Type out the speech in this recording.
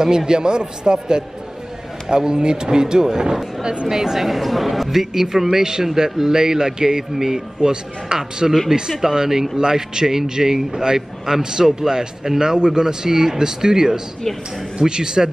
I mean, the amount of stuff that I will need to be doing. That's amazing. The information that Layla gave me was absolutely stunning, life-changing. I'm so blessed. And now we're gonna see the studios. Yes. Which you said